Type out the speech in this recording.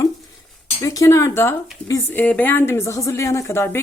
Ve kenarda biz beğendiğimizi hazırlayana kadar.